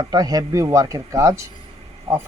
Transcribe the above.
একটা হেভি ওয়ার্কের কাজ। অফ।